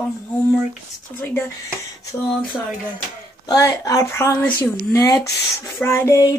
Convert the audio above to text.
On homework and stuff like that. So I'm sorry guys. But I promise you, next Friday.